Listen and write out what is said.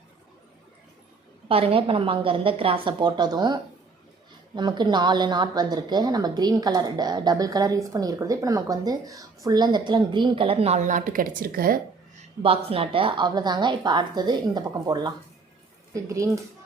பாருங்கள், இப்போ நம்ம அங்கேருந்த கிராஸை போட்டதும் நமக்கு 4 நாட் வந்திருக்கு. நம்ம green colour double colour use பண்ணியிருக்கிறது. இப்போ நமக்கு வந்து ஃபுல்லாக இந்த இடத்துல க்ரீன் கலர் 4 நாட்டு கிடச்சிருக்கு, பாக்ஸ் நாட்டு. அவ்வளோதாங்க. இப்போ அடுத்தது இந்த பக்கம் போடலாம். க்ரீன்.